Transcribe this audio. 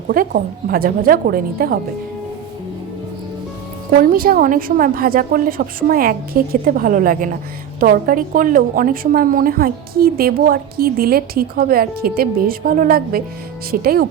করে ভাজা ভাজা করে নিতে হবে। কলমি শাক অনেক সময় ভাজা করলে সবসময় একঘেয়ে খেতে ভালো লাগে না। তরকারি করলেও অনেক সময় মনে হয় কি দেবো আর কি দিলে ঠিক হবে আর খেতে বেশ ভালো লাগবে, সেটাই।